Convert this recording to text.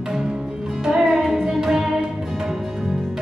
Burns in red.